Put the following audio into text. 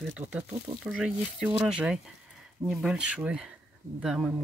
Цветут. А тут вот уже есть и урожай небольшой. Дам ему.